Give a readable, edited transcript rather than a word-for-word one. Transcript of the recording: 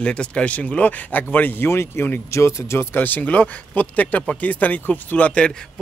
Latest কালেকশনগুলো একবারে unique unique জোস জোস কালেকশনগুলো, প্রত্যেকটা পাকিস্তানি খুবসুরাতের।